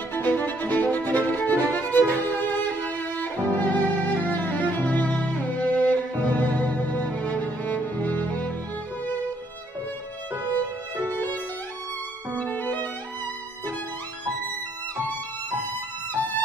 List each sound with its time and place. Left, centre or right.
0.1 s music: left
3.2 s violin: left
12.4 s music: left